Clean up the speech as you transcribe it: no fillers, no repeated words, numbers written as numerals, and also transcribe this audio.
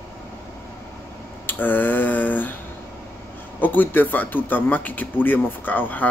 ʻOku ʻi te faʻatutamaki ke pulia mo fakaʻauha.